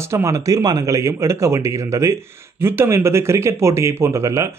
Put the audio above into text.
கஷ்டமான தீர்மானங்களையும் எடுக்க வேண்டியிருந்தது. யுத்தம் என்பது கிரிக்கெட் போட்டியை போன்றதல்ல.